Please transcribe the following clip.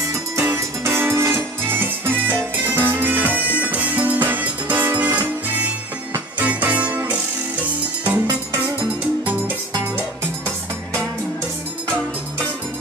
(no speech)